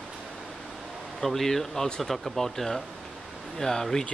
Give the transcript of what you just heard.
Probably also talk about the region.